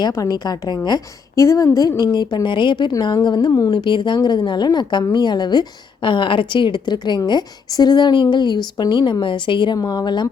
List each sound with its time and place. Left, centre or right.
0.0 s a woman's voice: left
1.4 s speech: left
2.1 s a woman's voice: left
3.2 s a woman's voice: left
9.2 s speech: left
9.7 s speech: left